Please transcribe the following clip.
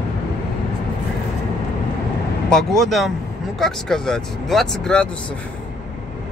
Погода, ну как сказать, 20 градусов.